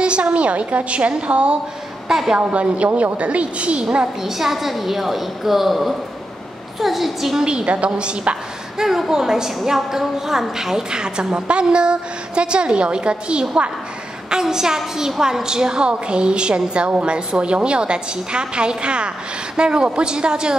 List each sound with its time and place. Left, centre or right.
0.0 s a woman's voice: right
2.0 s a woman's voice: centre
2.3 s a woman's voice: right
4.2 s a woman's voice: centre
7.6 s a woman's voice: right
8.7 s a woman's voice: centre